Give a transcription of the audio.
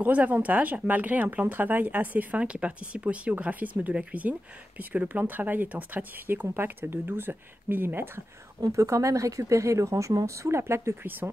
Gros avantage, malgré un plan de travail assez fin qui participe aussi au graphisme de la cuisine, puisque le plan de travail est en stratifié compact de 12 mm, on peut quand même récupérer le rangement sous la plaque de cuisson.